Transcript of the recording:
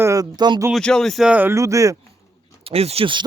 Там долучалися люди із.